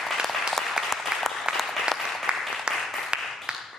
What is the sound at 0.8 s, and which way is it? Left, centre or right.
Applause, centre.